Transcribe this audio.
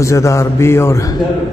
ज़्यादा अरबी और।